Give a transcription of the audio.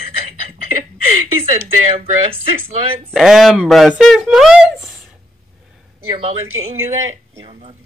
He said, damn, bruh, 6 months. Damn, bruh, 6 months? Your mama's getting you that? Your mama.